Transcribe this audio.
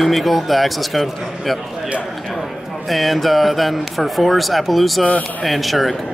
Eagle, the access code. Yep. And then for fours, Appaloosa and Shuraig.